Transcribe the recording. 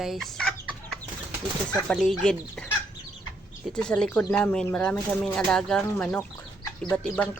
Guys, dito sa paligid, dito sa likod namin, marami kaming alagang manok. Iba't ibang